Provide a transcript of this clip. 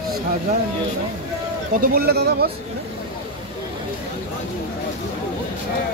সাদা। কত বললে দাদা বস?